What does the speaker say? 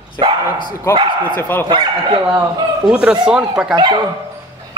Você fala, qual que escuta você fala? Qual? Aquele lá, ó. Ultrassônico pra cachorro.